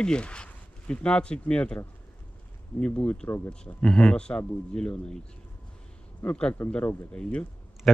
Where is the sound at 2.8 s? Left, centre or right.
Centre.